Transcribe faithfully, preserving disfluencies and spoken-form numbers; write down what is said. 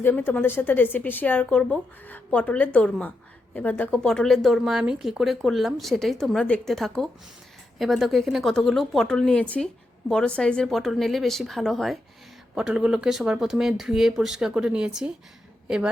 আমি তোমাদের সাথে রেসিপি শেয়ার করব পটলের দোরমা। এবার দেখো পটলের দোরমা আমি কি করে করলাম সেটাই তোমরা দেখতে থাকো। এবার দেখো এখানে কতগুলো পটল নিয়েছি, বড় সাইজের পটল নিলে বেশি ভালো হয়। পটলগুলোকে সবার প্রথমে ধুয়ে পরিষ্কার করে নিয়েছি। এবার।